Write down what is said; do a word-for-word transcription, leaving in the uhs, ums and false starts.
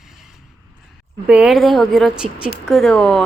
ಬೇಡದೆ ಹೋಗಿರೋ ಚಿಕ್ಕ ಚಿಕ್ಕದು.